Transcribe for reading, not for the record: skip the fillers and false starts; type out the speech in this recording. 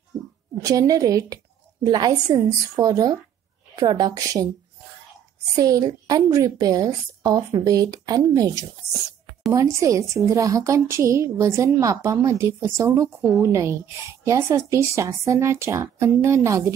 Generate license for a production, sale and repairs of weight and measures. म्हणजेच ग्राहकांची वजनमापामध्ये फसवणूक होऊ नये यासाठी शासनाच्या अन्न नागरी.